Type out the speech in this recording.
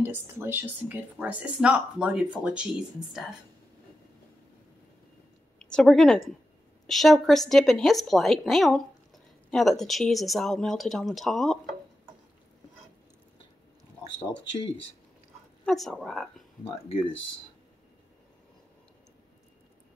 It's delicious and good for us. It's not loaded full of cheese and stuff. So we're going to show Chris dipping his plate now. Now that the cheese is all melted on the top. Lost all the cheese. That's all right. Not good as.